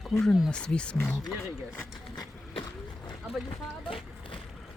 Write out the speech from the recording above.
Кожен на свій смак.